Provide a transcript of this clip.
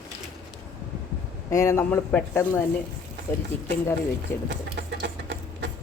അങ്ങനെ നമ്മൾ പെട്ടെന്ന് തന്നെ ഒരു ചിക്കൻ കറി വെച്ചെടുത്തു.